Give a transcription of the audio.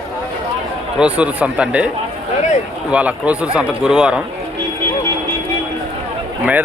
క్రోసూరు సంత అండి. ఇవాళ క్రోసూరు సంత గురువారం.